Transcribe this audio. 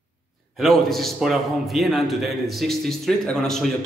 Hello, this is Spotahome Vienna, and today in the 6th District I'm gonna show you a